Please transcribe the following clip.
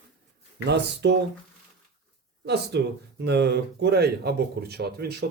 На 100 курей або курчат. Він що